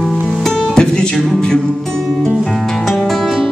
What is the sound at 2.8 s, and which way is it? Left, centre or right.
Music, centre.